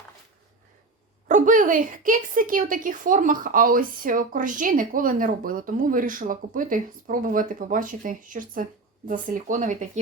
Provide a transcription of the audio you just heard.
Робили кексики у таких формах, а ось коржі ніколи не робили. Тому вирішила купити, спробувати побачити, що ж це за силіконові такі.